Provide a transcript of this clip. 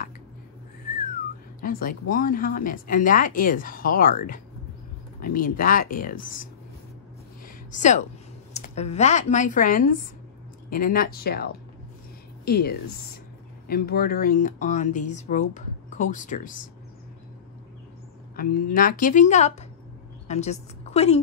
That's like one hot mess. And that is hard. I mean, that is. So that, my friends, in a nutshell, is embroidering on these rope coasters. I'm not giving up. I'm just quitting.